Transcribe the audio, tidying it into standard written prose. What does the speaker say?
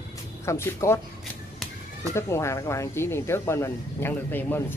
Không ship code. Phương thức mua hàng là các bạn chuyển tiền trước bên mình, nhận được tiền bên mình.